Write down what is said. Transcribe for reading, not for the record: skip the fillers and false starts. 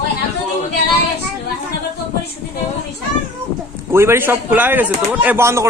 এতদিন বেড়ায় আসলো, এখন আবার তোর পরে শুধু। ওই বাড়ি সব খোলা হয়ে গেছে তোর। এ বন্ধ কর।